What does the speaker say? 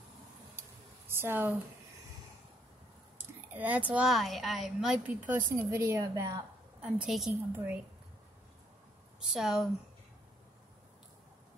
So that's why I might be posting a video about I'm taking a break. So.